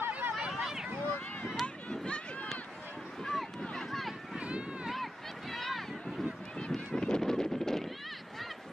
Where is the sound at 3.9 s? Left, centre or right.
Centre.